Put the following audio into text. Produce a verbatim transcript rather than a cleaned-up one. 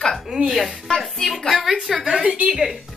Нет. Максимка. Да вы что, да? Игорь.